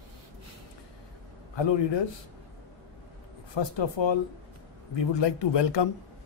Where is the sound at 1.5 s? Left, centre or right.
Left.